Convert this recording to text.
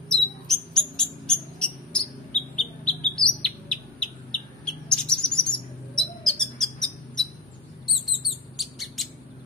(no speech)